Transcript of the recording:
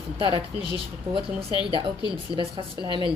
في الدرك، في الجيش، في القوات المساعدة، او كيلبس لباس خاص في العمل.